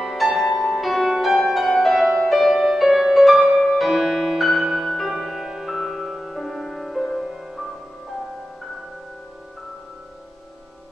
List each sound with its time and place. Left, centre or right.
0.0 s music: centre